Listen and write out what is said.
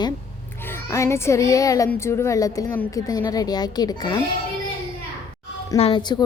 അങ്ങനെ ചെറിയ ഇളം ചൂട് വെള്ളത്തിൽ നമുക്കിതിങ്ങനെ റെഡിയാക്കി എടുക്കണം. നനച്ച്.